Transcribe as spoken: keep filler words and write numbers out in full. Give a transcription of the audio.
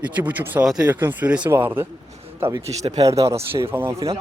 İki buçuk saate yakın süresi vardı. Tabii ki işte perde arası şey falan filan.